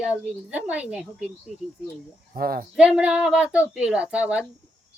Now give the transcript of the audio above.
જમાઈને હુકીને પીઠી જોઈએ. હા. જેમણા આવા તો પેલા થવા.